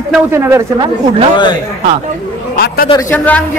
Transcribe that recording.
होते ना दर्शनात पुढलं? हा, आता दर्शन रांग.